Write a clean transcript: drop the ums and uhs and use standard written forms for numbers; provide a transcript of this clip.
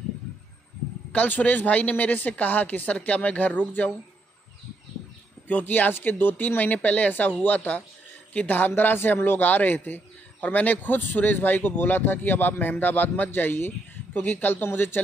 कल सुरेश भाई ने मेरे से कहा कि सर क्या मैं घर रुक जाऊं, क्योंकि आज के 2-3 महीने पहले ऐसा हुआ था कि धांधरा से हम लोग आ रहे थे और मैंने खुद सुरेश भाई को बोला था कि अब आप अहमदाबाद मत जाइए, क्योंकि कल तो मुझे चले।